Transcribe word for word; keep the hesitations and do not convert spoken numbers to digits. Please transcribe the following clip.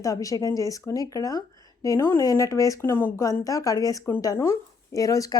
అభిషేకం చేసుకొని ఇక్కడ నేను నిన్నటి వేసుకున్న ముగ్గు అంతా కడిగేసుకుంటాను. ఏ రోజు.